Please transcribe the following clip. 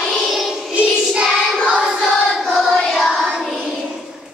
Isten hozott golya.